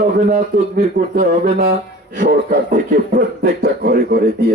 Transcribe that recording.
হবে না, তদবির করতে হবে না, সরকার থেকে প্রত্যেকটা ঘরে ঘরে দিয়ে।